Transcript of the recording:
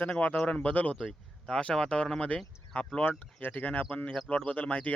अचानक वातावरण बदल होतोय, तर अशा वातावरणामध्ये हा प्लॉट या ठिकाणी आपण ह्या प्लॉटबद्दल माहिती.